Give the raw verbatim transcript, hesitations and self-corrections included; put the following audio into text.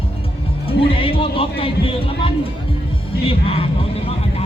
ผู้ใดโมตบไปถึงแล้วมัน ที่หาเขาจะเนาะอาจารย์